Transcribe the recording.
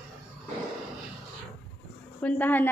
Puntahan.